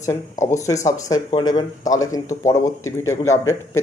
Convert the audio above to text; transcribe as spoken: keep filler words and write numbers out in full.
অবশ্যই সাবস্ক্রাইব করে নেবেন, তাহলে কিন্তু পরবর্তী ভিডিওগুলি আপডেট।